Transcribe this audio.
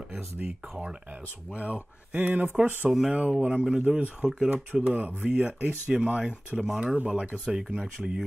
SD card as well. And of course, so now what I'm going to do is hook it up to the via HDMI to the monitor. But like I said, you can actually